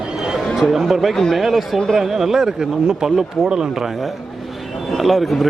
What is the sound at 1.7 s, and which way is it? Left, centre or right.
Speech, centre.